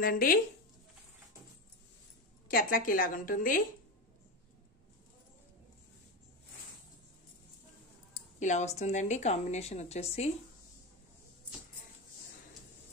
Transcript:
అండి. క్యాట్లాగ్ ఇలాగుంటుంది, ఇలా వస్తుందండి కాంబినేషన్ వచ్చేసి.